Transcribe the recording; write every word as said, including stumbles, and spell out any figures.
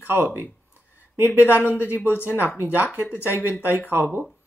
খাওয়াবে? নির্বেদানন্দজি বলছেন, আপনি যা খেতে চাইবেন তাই খাওয়াবো।